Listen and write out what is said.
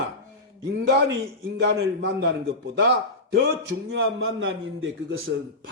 인간이 인간을 만나는 것보다 더 중요한 만남인데 그것은